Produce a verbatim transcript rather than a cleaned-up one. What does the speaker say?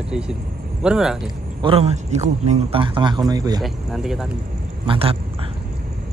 Di sini. Baru ora? Ora, Mas, iku ning tengah-tengah kono iku ya. Oke, nanti kita Mantap.